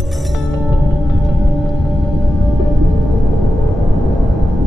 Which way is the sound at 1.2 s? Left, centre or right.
Centre.